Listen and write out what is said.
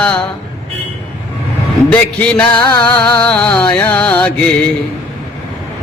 দেখি না আগে।